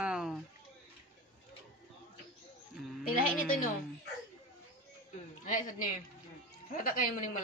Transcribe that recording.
Tilahi nito no. Ay, sad ni. Halata kayo mo ning.